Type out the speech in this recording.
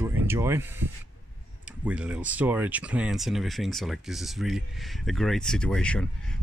Enjoy with a little storage, plants and everything. So like this is really a great situation.